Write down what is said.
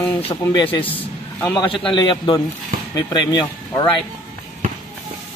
10 beses. Ang makashoot ng layup doon, may premyo. Alright.